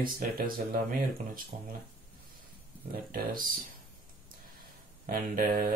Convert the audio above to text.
Letters எல்லாமே இருக்குன்னு வச்சுக்கோங்களேன். Letters and.